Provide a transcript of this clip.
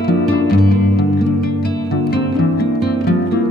(no speech)